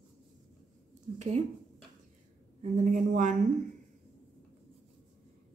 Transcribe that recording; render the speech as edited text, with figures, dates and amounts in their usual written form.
Okay, and then again 1.